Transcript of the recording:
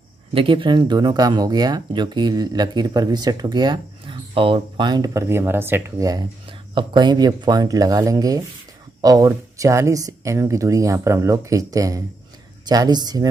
देखिए फ्रेंड्स, दोनों काम हो गया, जो कि लकीर पर भी सेट हो गया और पॉइंट पर भी हमारा सेट हो गया है। अब कहीं भी एक पॉइंट लगा लेंगे और 40 mm की दूरी यहाँ पर हम लोग खींचते हैं। 40 mm।